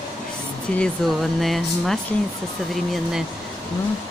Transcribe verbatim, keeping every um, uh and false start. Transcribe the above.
Стилизованная масленица современная. Ну,